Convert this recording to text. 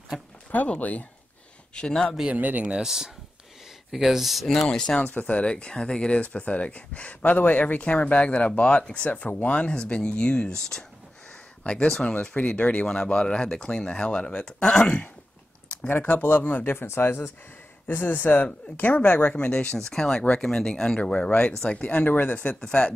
I probably should not be admitting this because it not only sounds pathetic, I think it is pathetic. By the way, every camera bag that I bought, except for one, has been used. Like this one was pretty dirty when I bought it. I had to clean the hell out of it. I got a couple of them of different sizes. This is camera bag recommendations. Kind of like recommending underwear, right? It's like the underwear that fit the fat